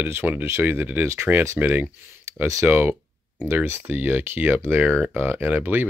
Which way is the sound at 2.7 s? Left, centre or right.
Right.